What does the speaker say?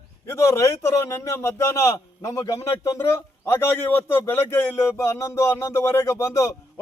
ಇದು ರೈತರು ನಿನ್ನೆ ಮಧ್ಯಾಹ್ನ ನಮ್ಮ ಗಮನಕ್ಕೆ ತಂದ್ರು. ಹಾಗಾಗಿ ಇವತ್ತು ಬೆಳಗ್ಗೆ ಇಲ್ಲಿ 11, 11:30ಗೆ ಬಂದು.